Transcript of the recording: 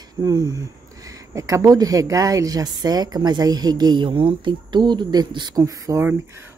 Acabou de regar, ele já seca, mas aí reguei ontem, tudo dentro dos conformes.